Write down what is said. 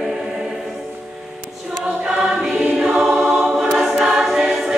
Yo camino por las calles.